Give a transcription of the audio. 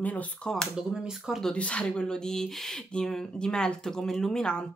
Me lo scordo, come mi scordo di usare quello di Melt come illuminante.